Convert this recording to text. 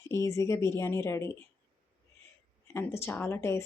ఈజీగా బిర్యానీ రెడీ. ఎంత చాలా టేస్ట్.